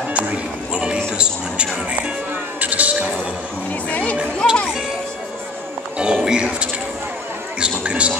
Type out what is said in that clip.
Dream will lead us on a journey to discover who we were meant to be. All we have to do is look inside.